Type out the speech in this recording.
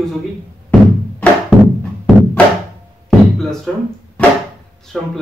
Use होगी। Kick plus drum, strum.